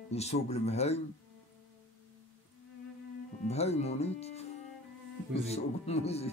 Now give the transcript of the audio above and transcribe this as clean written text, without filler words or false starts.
يسوق البهايم، بهايم ونيت يسوق.